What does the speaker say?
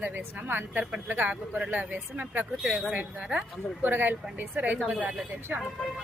వేసినాము. అంతర పంటలుగా ఆకుకూరలు వేసి మేము ప్రకృతి వ్యవసాయం ద్వారా కూరగాయలు పండిస్తూ రైతు బజార్లో తెచ్చి అమ్ముకుంటాం.